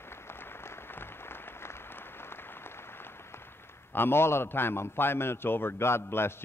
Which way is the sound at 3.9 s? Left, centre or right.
Left.